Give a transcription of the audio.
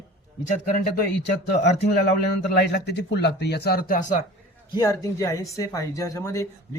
हिच्यात current येतोय. हिच्यात अर्थिंगला लावल्यानंतर light लागते, ती फुल लागते. याचा अर्थ असा, ही अर्थिंग जी आहे सेफ आहे, ज्याच्यामध्ये.